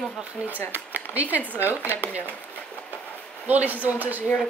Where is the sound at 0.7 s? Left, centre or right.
Right.